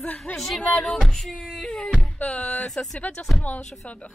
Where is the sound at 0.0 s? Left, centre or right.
Left.